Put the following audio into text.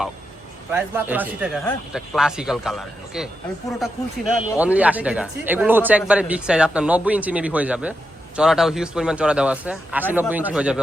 Price মাত্র 80 টাকা। হ্যাঁ, এটা ক্লাসিক্যাল কালার। ওকে, আমি পুরোটা খুলছি না, আমি অনলি 80 টাকা। এগুলো হচ্ছে একবারে বিগ সাইজ, আপনার 90 ইঞ্চি মেবি হয়ে যাবে। চড়াটাও হিউজ পরিমাণ চড়া দেওয়া আছে, 80-90 ইঞ্চি হয়ে যাবে।